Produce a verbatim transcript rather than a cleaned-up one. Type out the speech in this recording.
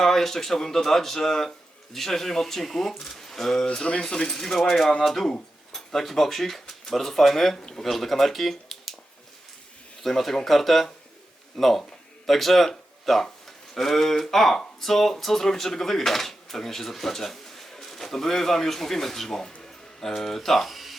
Ja jeszcze chciałbym dodać, że w dzisiejszym odcinku e, zrobimy sobie giveawaya na dół. Taki boksik, bardzo fajny. Pokażę do kamerki. Tutaj ma taką kartę. No, także tak. E, a, co, co zrobić, żeby go wygrać? Pewnie się zapytacie. To my wam już mówimy z Grzybą. E, tak.